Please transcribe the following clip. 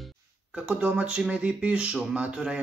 Kako domaći mediji pišu, Matura je